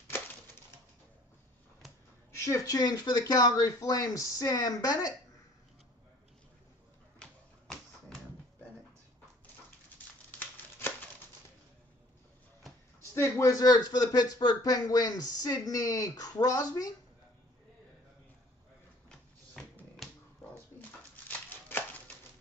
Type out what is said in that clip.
Shift change for the Calgary Flames, Sam Bennett. Sam Bennett. Stick Wizards for the Pittsburgh Penguins, Sidney Crosby. Sidney Crosby.